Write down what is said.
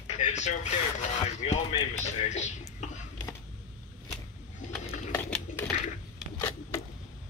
It's okay, Brian. We all made mistakes.